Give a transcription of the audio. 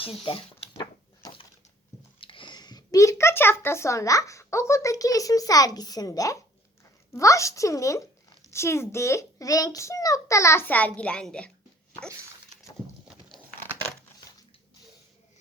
Çizdi. Birkaç hafta sonra okuldaki resim sergisinde Vashti'nin çizdiği renkli noktalar sergilendi.